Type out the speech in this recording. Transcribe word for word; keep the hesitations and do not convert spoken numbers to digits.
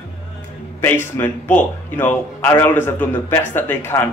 basement, but you know, our elders have done the best that they can.